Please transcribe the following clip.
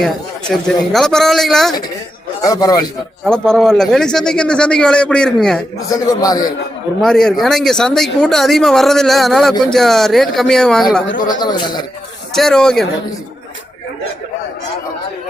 சரி சரிங்க. விலை பரவாயில்லைங்களா? விலை பரவாயில்ல. விலை பரவாயில்ல. வெளி சந்தைக்கு இந்த சந்தைக்கு விலை எப்படி இருக்குங்க? இந்த சந்தைக்கு ஒரு மாதிரியா இருக்கு. ஒரு மாதிரியா இருக்கு. ஏன்னா இங்கே சந்தைக்கு கூட்டம் அதிகமாக வர்றதில்லை, அதனால கொஞ்சம் ரேட் கம்மியாக வாங்கலாம். நல்லா இருக்கு. சரி, ஓகே.